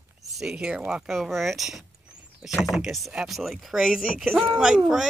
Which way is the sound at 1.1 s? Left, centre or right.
Centre.